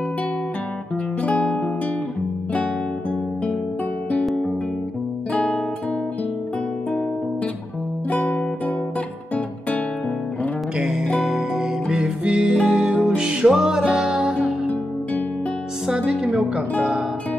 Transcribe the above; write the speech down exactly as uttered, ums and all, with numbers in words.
Quem me viu chorar sabe que meu cantar.